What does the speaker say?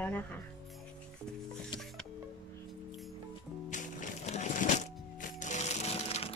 นะคะ